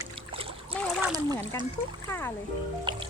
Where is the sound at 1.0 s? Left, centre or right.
Centre.